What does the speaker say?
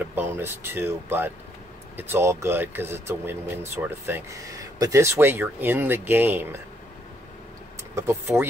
A bonus too, but it's all good because it's a win-win sort of thing. But this way you're in the game. But before